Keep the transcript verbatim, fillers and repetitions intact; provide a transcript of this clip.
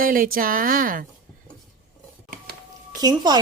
ได้เลยจ้า ขิงฝอย